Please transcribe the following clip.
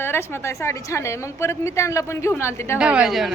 रेश्माताई साडी छान आहे. मग परत मी त्यांना पण घेऊन आलते ढवळ्या ढवळ्या. जेवणाला.